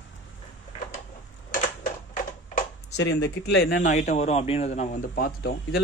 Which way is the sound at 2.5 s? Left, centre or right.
Left.